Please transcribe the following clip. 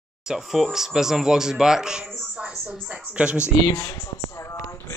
What's up, folks? Bislin Vlogs is back. Christmas Eve.